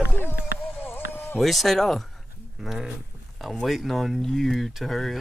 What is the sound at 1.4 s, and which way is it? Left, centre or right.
Speech, centre.